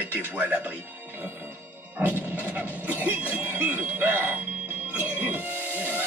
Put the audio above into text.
Mettez-vous à l'abri.